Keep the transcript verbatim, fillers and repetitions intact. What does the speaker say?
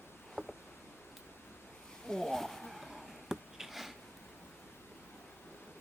О.